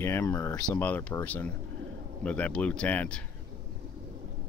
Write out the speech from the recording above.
Him or some other person with that blue tent.